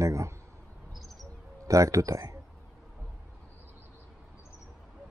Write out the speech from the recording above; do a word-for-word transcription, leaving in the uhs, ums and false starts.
Innego. Tak jak tutaj.